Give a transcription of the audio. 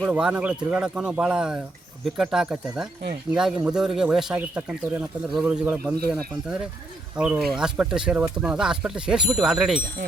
ವಾಹನಗಳು ತಿರುಗಾಡಕ್ಕೂ ಭಾಳ ಬಿಕ್ಕಟ್ಟು ಆಕತ್ತದ. ಹಿಂಗಾಗಿ ಮುದಿಯವರಿಗೆ, ವಯಸ್ಸಾಗಿರ್ತಕ್ಕಂಥವ್ರು ಏನಪ್ಪ ಅಂದ್ರೆ ರೋಗ ರುಜಿನಗಳು ಬಂದು ಏನಪ್ಪ ಅಂತಂದರೆ ಅವರು ಆಸ್ಪತ್ರೆ ಸೇರೋ ಹೊತ್ತು ಬಂದ ಆಸ್ಪತ್ರೆ ಸೇರಿಸ್ಬಿಟ್ಟಿವಿ ಆಲ್ರೆಡಿ ಈಗ.